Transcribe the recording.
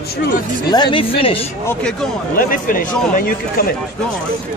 Let me finish. Okay, go on. Let me finish, and then you can come in. Go on.